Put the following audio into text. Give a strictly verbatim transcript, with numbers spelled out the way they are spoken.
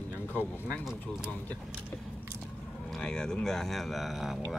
Nhận khô một nắng con chua ngon chứ. Này là đúng ra ha là mỗi lần.